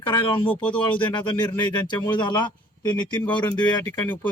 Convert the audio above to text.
करायला लावून मोफत वाळू देण्याचा निर्णय ज्यांच्यामुळे झाला ते नितीन भाऊ रणदिवे या ठिकाणी उपस्थित.